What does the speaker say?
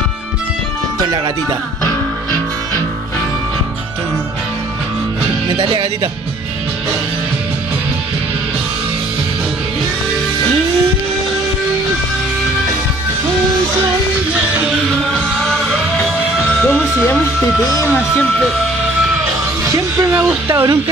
Con la gatita. Metalea, gatita. ¿Cómo se llama este tema? Siempre, siempre me ha gustado, nunca.